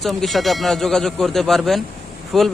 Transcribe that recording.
চমকির সাথে আপনারা যোগাযোগ করতে পারবেন। ফুল।